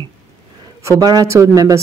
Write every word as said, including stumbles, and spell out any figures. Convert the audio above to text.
Fubara told members.